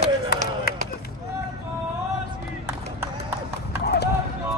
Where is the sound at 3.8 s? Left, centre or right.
Left.